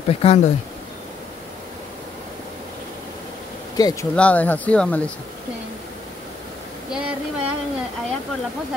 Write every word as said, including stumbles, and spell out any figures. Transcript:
Pescando. Qué chulada es así, va, Melissa. Sí. Y allá arriba, allá, allá por la poza.